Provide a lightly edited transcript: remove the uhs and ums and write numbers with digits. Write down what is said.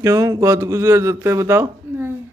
क्यों? बहुत कुछ कर सकते हैं, बताओ। नहीं।